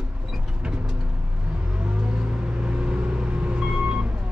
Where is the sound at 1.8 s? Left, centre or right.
Right.